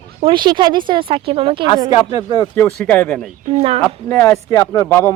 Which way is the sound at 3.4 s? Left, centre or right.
Right.